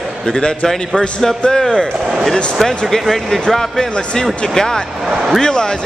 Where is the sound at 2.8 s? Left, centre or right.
Centre.